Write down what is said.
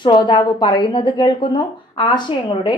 ശ്രോതാവ് പറയുന്നത് കേൾക്കുന്നു, ആശയങ്ങളുടെ